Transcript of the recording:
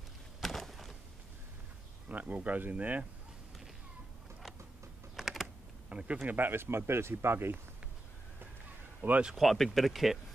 And that wheel goes in there. And the good thing about this mobility buggy, although it's quite a big bit of kit,